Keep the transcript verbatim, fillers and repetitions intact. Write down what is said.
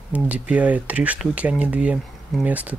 D P I три штуки, а не две, вместо.